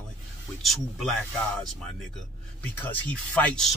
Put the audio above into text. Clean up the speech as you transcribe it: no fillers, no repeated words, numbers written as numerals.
With two black eyes, my nigga, because he fights.